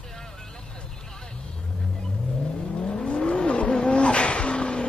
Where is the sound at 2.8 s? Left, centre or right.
Left.